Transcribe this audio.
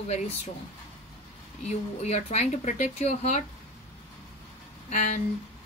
Very strong. You're trying to protect your heart, and